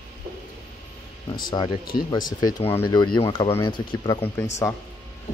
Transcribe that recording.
Nessa área aqui vai ser feita uma melhoria, um acabamento aqui para compensar.